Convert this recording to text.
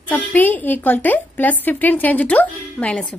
So P equal to plus 15 change to minus 15.